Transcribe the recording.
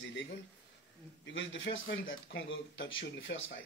Illegal because the first punch that Kongo touched you in the first fight.